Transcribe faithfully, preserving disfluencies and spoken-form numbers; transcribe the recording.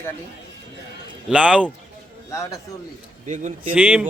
লাউ, লাউটা চল্লিশ। বেগুন। সিম।